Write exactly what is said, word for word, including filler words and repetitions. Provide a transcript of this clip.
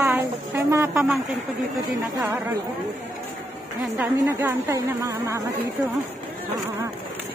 Ay, may mga pamangkin ko dito din nag-aaral. Ayan, dami nag-aantay na mga mama dito. Ah,